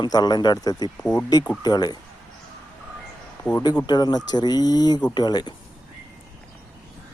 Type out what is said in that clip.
തള്ളന്റെ അടുത്തെത്തി. പൊടി കുട്ടികൾ, പൊടി കുട്ടികൾ പറഞ്ഞാൽ ചെറിയ കുട്ടികൾ.